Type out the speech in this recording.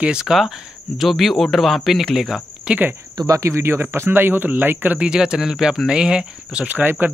Case का जो भी ऑर्डर वहाँ पे निकलेगा। ठीक है, तो बाकी वीडियो अगर पसंद आई हो तो लाइक कर दीजिएगा, चैनल पे आप नए हैं तो सब्सक्राइब कर।